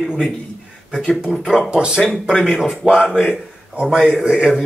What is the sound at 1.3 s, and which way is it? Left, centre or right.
Speech, centre.